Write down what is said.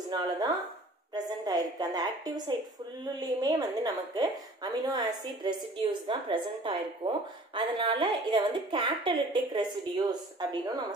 தான் ப்ரெசென்ட் ஆயிருக்கு. அந்த ஆக்டிவ் சைட் ஃபுல்லுலேயுமே வந்து நமக்கு amino acid residues தான் ப்ரெசென்ட் ஆயிருக்கும். அதனால இதை வந்து கேட்டலிட்டிக் ரெசிடியூஸ் அப்படின்னு நம்ம